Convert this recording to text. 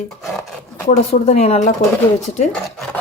கூட சுடுதண்ணியை நல்லா கொதிக்க வச்சுட்டு.